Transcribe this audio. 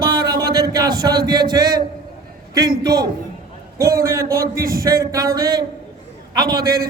আমাদেরকে আশ্বাস দিয়েছে, কিন্তু কোন এক অদৃশ্যের কারণে আমাদের।